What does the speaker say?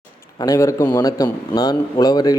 அனைவருக்கும் வணக்கம். நான் உழவர்கள்.